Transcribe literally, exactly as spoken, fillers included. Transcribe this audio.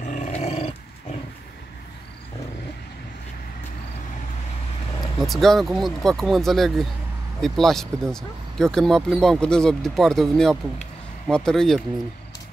La țiganul, cum, după cum înțeleg, îi place pe dânsa. Eu când mă plimbam cu dânsa departe, venea, mă tărâie pe mine.